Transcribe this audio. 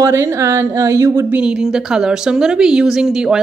And you would be needing the color. So I'm going to be using the oil.